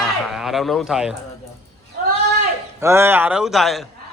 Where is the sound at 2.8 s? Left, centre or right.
Centre.